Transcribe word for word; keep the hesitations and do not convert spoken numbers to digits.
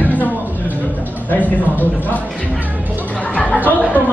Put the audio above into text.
さんも準備できた。大輔さんはどうですか？ちょっと。